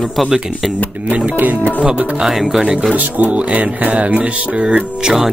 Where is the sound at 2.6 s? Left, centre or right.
Right.